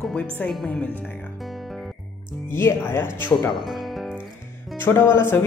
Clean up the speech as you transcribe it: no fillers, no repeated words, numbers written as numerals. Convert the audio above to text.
Website में ही मिल जाएगा। ये आया छोटा वाला। छोटा वाला सभी।